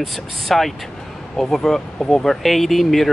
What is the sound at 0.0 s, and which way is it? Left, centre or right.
Speech, centre.